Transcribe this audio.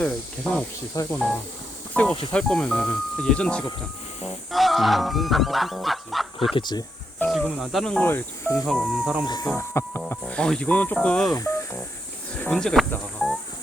개성 없이 살거나 특색 없이 살 거면은 예전 직업잖아. 기공사 했겠지. 그렇겠지. 지금은 난 다른 거에 종사하고 있는 사람으로서 아, 이거는 조금 문제가 있다.